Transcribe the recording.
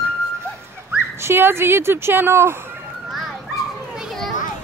She has a YouTube channel.